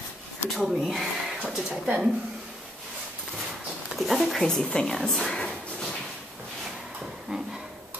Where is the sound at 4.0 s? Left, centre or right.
Centre.